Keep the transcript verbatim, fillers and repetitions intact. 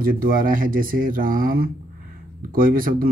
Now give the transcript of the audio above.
द्वारा है, जैसे राम, कोई भी शब्द।